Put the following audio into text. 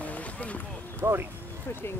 Brody. Pushing.